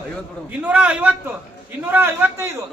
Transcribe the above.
250, 255.